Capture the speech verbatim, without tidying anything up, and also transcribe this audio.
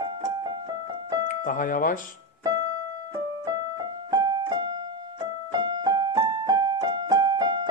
Daha yavaş.